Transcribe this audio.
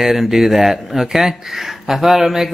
Ahead and do that. Okay, I thought I'd make